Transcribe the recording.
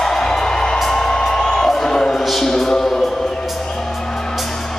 I can barely see the road.